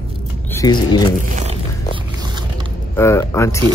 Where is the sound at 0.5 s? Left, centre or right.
Centre.